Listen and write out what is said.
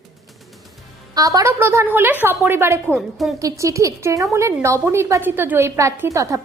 আবারও প্রধান হলে সপরিবারে খুন, হুমকির চিঠি তৃণমূলের নবনির্বাচিত জয়ী প্রার্থী তথা।